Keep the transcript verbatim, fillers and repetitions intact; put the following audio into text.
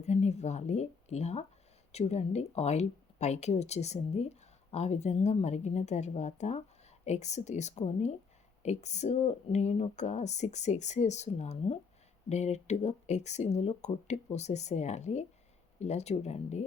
మరగనివ్వాలి. ఇలా చూడండి, ఆయిల్ పైకి వచ్చేసింది. ఆ విధంగా మరిగిన తర్వాత ఎగ్స్ తీసుకొని, ఎగ్స్ నేను ఒక సిక్స్ ఎగ్స్ వేస్తున్నాను. డైరెక్ట్గా ఎగ్స్ ఇందులో కొట్టి పోసేసేయాలి. ఇలా చూడండి.